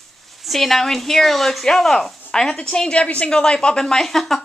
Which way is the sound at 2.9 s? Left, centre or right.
Left.